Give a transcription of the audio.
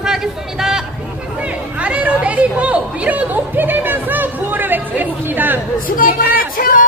하겠습니다. 아래로 내리고 위로 높이 들면서 구호를 외치겠습니다. 수갑을 채워.